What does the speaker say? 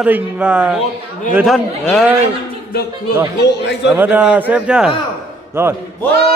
Đình và người thân. Đấy. Rồi. Cảm ơn sếp nhá. Rồi.